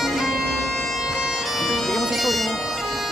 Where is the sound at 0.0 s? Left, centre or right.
Centre.